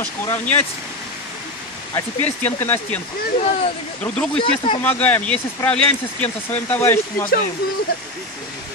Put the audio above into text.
Немножко уравнять. А теперь стенка на стенку. Друг другу, естественно, помогаем. Если справляемся с кем-то, своим товарищам помогаем.